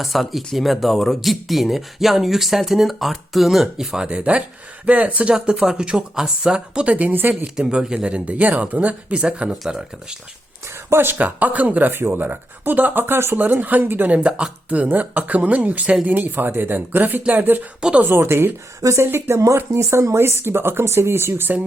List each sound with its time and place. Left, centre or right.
0.0 s speech: centre; by 5.3 s right
5.3 s speech: centre; by 7.3 s right
7.4 s speech: centre
9.5 s speech: centre
10.8 s speech: right
11.2 s speech: right
14.1 s speech: right
17.7 s speech: centre
18.2 s speech: right
19.3 s speech: right
20.1 s speech: right